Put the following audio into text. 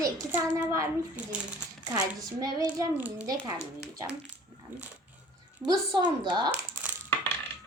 İki tane varmış. Birini kardeşime vereceğim. Birini de kendim yiyeceğim. Bu sondu.